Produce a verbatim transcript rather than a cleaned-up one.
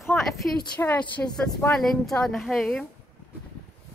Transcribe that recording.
Quite a few churches as well in Dunholme.